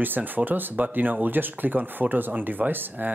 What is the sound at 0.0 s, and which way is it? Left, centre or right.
Speech, right.